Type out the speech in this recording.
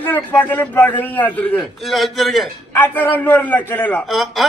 Kelen ba kelen ba kelen y'a terikɛ. I y'a terikɛ. A taara nord la kɛlɛ la.